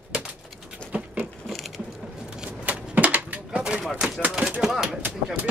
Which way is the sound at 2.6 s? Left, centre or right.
Right.